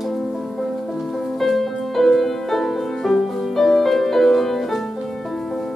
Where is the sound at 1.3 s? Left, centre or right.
Centre.